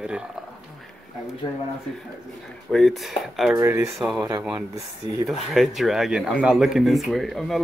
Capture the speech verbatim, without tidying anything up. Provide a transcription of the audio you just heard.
Alright, which one you wanna see first? Wait, I already saw what I wanted to see, the red dragon. I'm not looking this way. I'm not.